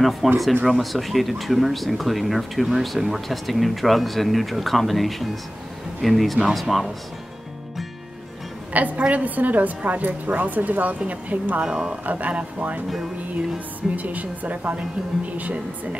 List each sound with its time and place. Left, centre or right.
0.2 s speech: centre
8.7 s a woman's voice: right
11.6 s speech: centre
12.1 s a woman's voice: right
13.9 s a woman's voice: right